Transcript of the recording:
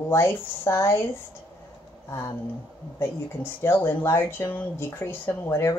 Life-sized, but you can still enlarge them, decrease them, whatever.